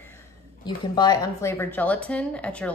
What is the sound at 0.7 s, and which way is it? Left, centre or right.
A woman's voice, centre.